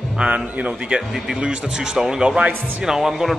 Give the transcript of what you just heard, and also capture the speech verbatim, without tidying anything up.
And, you know, they get they, they lose the two stone and go, right, you know, I'm gonna